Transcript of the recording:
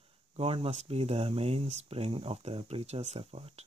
God must be the mainspring of the preacher's effort.